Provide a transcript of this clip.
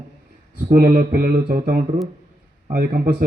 స్కూళ్ళలో పిల్లలు చదువుతూ ఉంటారు. అది కంపల్సరీ.